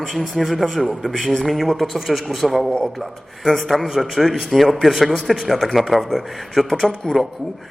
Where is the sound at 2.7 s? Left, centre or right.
Centre.